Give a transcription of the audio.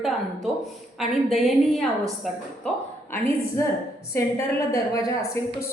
आणतो आणि दयनीय अवस्था करतो. आणि जर सेंटरला दरवाजा असेल तर.